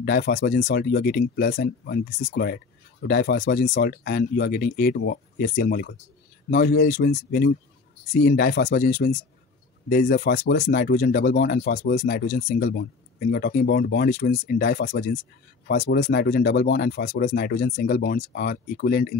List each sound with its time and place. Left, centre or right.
0.0 s speech: left